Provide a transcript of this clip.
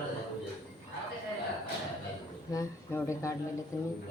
एवढे काढलेले तर मी.